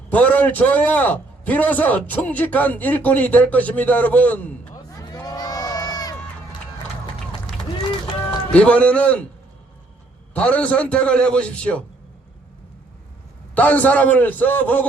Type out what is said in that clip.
벌을 줘야 비로소 충직한 일꾼이 될 것입니다, 여러분. 이번에는 다른 선택을 해보십시오. 딴 사람을 써보고.